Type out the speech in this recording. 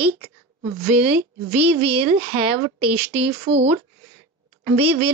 We will have tasty food. We will.